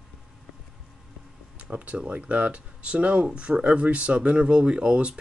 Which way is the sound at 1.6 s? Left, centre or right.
Right.